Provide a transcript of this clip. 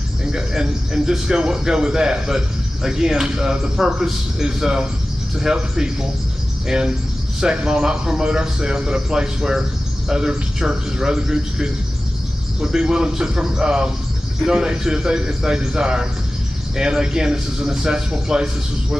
And just go with that. But again, the purpose is to help people, and second of all, not promote ourselves, but a place where other churches or other groups would be willing to donate to if they desire. And again, this is an accessible place. This is where